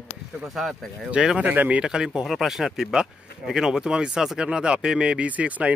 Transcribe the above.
ඒක සාර්ථකයි. ජයර මහත්තයා, දැන් මීට කලින් පොහොර ප්‍රශ්නයක් තිබ්බා. ඒ කියන්නේ ඔබතුමා විශ්වාස කරනවද අපේ මේ BCX9?